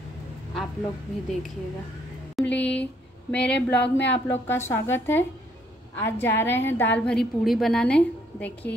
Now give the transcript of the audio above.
आप लोग भी देखिएगा। फैमिली, मेरे ब्लॉग में आप लोग का स्वागत है। आज जा रहे हैं दाल भरी पूड़ी बनाने। देखिए।